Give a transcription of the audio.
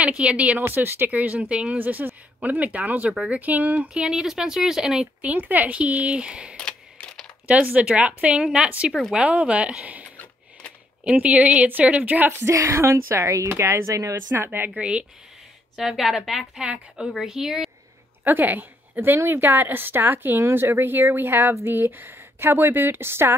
Kind of candy and also stickers and things. This is one of the McDonald's or Burger King candy dispensers, and I think that he does the drop thing. Not super well, but in theory it sort of drops down. Sorry, you guys, I know it's not that great. So I've got a backpack over here. Okay, then we've got a stockings over here. We have the cowboy boot.